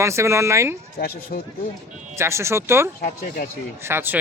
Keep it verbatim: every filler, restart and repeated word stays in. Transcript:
One seven one nine চারশো সত্তর চারশো সত্তর সাতশো একাশি। সাতশো।